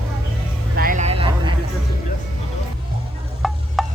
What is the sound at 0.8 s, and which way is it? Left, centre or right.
Vehicle, right.